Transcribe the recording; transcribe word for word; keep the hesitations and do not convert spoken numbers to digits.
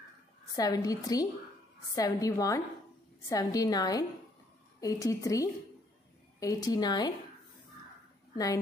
seventy three, seventy one, seventy nine, eighty three, eighty nine, nine.